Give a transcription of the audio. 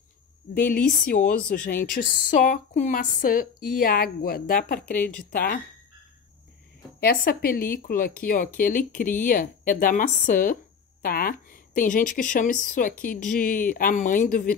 Delicioso, gente, só com maçã e água, dá para acreditar? Essa película aqui, ó, que ele cria é da maçã, tá? Tem gente que chama isso aqui de a mãe do